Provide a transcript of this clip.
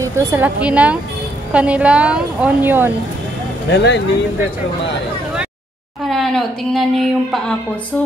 Dito sa laki ng kanilang onion. Ano, tingnan niyo yung paa ko. So,